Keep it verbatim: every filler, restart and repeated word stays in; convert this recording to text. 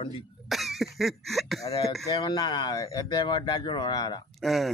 Ndi. Ada kema na ebe ma da jono ra. Eh.